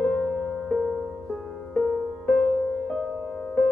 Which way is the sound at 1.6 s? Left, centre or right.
Left.